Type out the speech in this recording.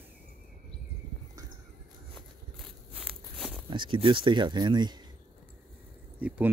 Mas que Deus esteja vendo e puna.